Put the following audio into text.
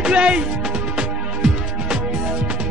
Play.